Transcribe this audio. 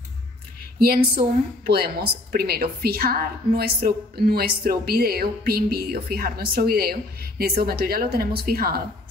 Y en Zoom podemos primero fijar nuestro video, pin video, fijar nuestro video. En este momento ya lo tenemos fijado.